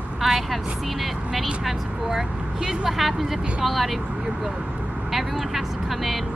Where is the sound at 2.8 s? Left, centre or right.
Centre.